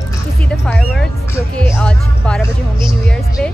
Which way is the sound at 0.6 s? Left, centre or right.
Centre.